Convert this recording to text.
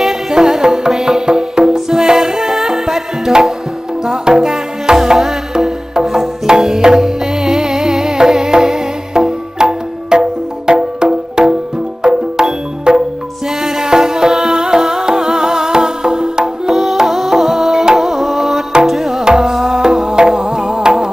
Cerme suara pedhot kok kangen atine. Jarawa.